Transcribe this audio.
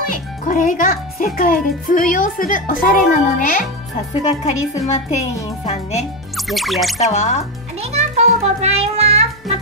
い。これが世界で通用するおしゃれなのね。さすがカリスマ店員さんね。よくやったわ。ありがとうございます。ま